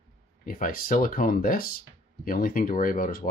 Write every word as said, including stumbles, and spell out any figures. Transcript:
If I silicone this, the only thing to worry about is water.